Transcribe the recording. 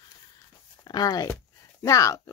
All right. Now,